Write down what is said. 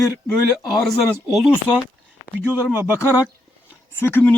Bir böyle arızanız olursa videolarıma bakarak sökümünü